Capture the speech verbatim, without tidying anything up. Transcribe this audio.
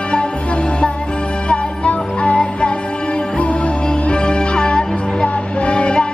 Teman-teman, kalau ada si buli, haruslah berani.